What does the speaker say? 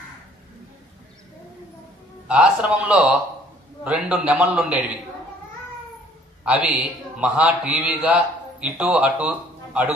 ఆశ్రమంలో రెండు నెమళ్ళుండేవి. అవి మహా టీవీగా ఇటూ అటూ.